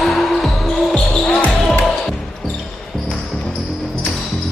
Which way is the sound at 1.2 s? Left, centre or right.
Left.